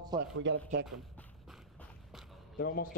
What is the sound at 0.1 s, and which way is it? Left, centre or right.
Speech, centre.